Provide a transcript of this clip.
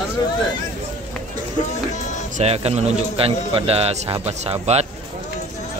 Saya akan menunjukkan kepada sahabat-sahabat.